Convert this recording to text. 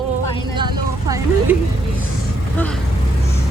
निघालो फायनली.